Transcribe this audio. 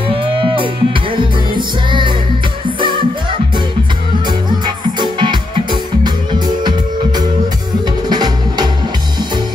Él dice.